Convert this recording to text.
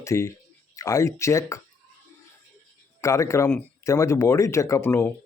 થી I check કાર્યક્રમ તેમજ બોડી ચેકઅપનો.